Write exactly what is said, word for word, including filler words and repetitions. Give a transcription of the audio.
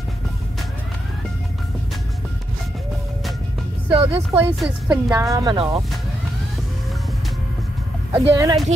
So this place is phenomenal. Again, I can't.